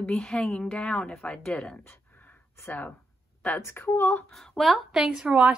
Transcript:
Be hanging down if I didn't. So that's cool. Well, thanks for watching.